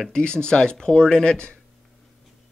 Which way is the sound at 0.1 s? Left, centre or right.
Left.